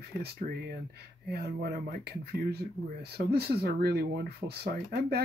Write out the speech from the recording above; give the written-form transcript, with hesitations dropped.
History and what I might confuse it with. So this is a really wonderful site. I'm back.